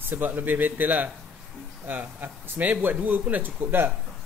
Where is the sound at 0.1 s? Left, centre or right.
Right.